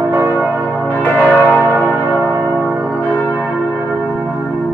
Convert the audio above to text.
(no speech)